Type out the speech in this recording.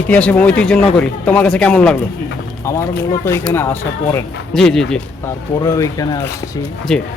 ইতিহাস এবং ঐতিহ্য নগরী তোমার কাছে কেমন লাগলো? আমার মূলত এখানে আসা পড়ে না। জি জি জি। তারপরেও এখানে আসছি। জি।